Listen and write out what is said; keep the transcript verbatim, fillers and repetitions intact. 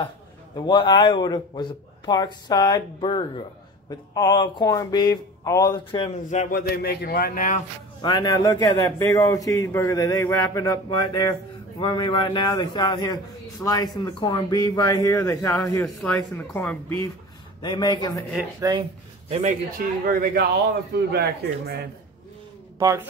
The what I ordered was a Parkside burger with all corned beef, all the trimmings. Is that what they're making right now? Right now, look at that big old cheeseburger that they wrapping up right there for me right now. They out here slicing the corned beef right here. They out here slicing the corned beef. They making it thing. They making cheeseburger. They got all the food back here, man. Parkside.